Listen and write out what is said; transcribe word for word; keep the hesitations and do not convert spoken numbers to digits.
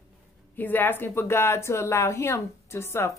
He's asking for God to allow him to suffer.